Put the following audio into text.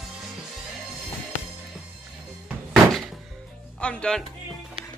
I'm done.